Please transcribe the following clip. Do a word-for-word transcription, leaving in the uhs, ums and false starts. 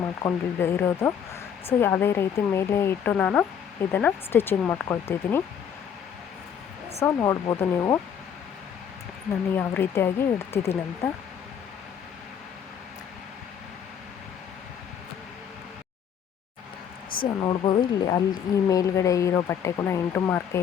ಮಾಡ್ಕೊಂಡು ಇರೋದು. ಸೊ ಅದೇ ರೀತಿ ಮೇಲೆ ಇಟ್ಟು ನಾನು ಇದನ್ನು ಸ್ಟಿಚಿಂಗ್ ಮಾಡ್ಕೊಳ್ತಿದ್ದೀನಿ. ಸೊ ನೋಡ್ಬೋದು ನೀವು ನಾನು ಯಾವ ರೀತಿಯಾಗಿ ಇಡ್ತಿದ್ದೀನಂತ. ಸೊ ನೋಡ್ಬೋದು ಇಲ್ಲಿ ಅಲ್ಲಿ ಈ ಮೇಲ್ಗಡೆ ಇರೋ ಬಟ್ಟೆ ಕೂಡ ಎಂಟು ಮಾರ್ಕೆ.